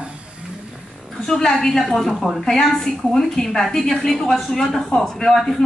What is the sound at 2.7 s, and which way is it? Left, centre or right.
A woman's voice, centre.